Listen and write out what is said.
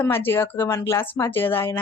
మజ్జిగ ఒక 1 గ్లాస్ మజ్జిగ తాగిన.